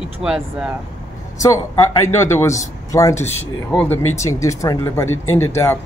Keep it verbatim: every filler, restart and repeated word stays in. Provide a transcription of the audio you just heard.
It was. Uh, So I, I know there was plan to sh- hold the meeting differently, but it ended up.